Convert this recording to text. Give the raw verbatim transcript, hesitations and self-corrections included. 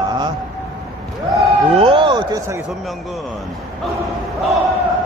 오, 뛰어차기 손명근.